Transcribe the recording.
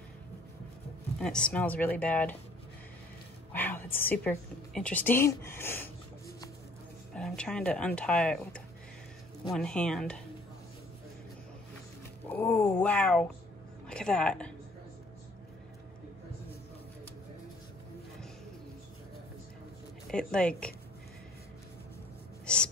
And it smells really bad. Wow, that's super interesting. But I'm trying to untie it with one hand. Oh, wow. Look at that. It like